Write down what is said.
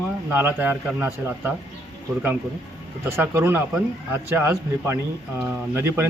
नाला तयार करणं असेल आता खोदकाम करून, तर तसा करून आपण आजच्या आज हे पाणी नदीपर्यंत.